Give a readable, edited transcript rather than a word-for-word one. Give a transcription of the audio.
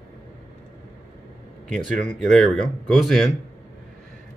Can't see it. Yeah, there we go. Goes in.